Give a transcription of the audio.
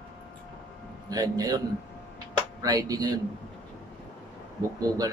Ngayon, Friday ngayon. Bugbugan.